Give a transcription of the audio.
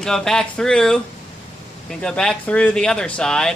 Go back through. You can go back through the other side.